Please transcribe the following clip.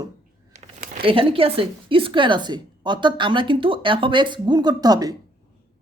এখানে কি আছে? স্কোয়ার আছে, অর্থাৎ আমরা কিন্তু F of x গুণ করতে হবে।